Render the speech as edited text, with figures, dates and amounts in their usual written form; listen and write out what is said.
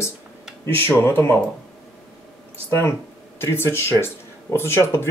Еще, но это мало. Ставим 36. Вот сейчас под